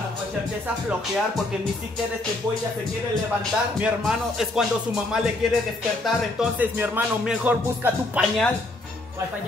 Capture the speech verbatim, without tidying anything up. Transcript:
Pues empieza a flojear porque ni siquiera este boy ya se quiere levantar. Mi hermano, es cuando su mamá le quiere despertar. Entonces, mi hermano, mejor busca tu pañal. ¿Cuál pañal?